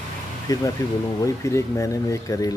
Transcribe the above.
फिर मैं फिर बोलूँ वही फिर एक महीने में एक करेला।